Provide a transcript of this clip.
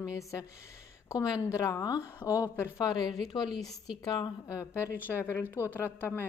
Mese come andrà, o per fare ritualistica, per ricevere il tuo trattamento.